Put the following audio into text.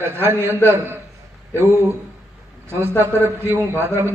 કથાની અંદર એવું સંસ્થા તરફથી હું ભાદરા.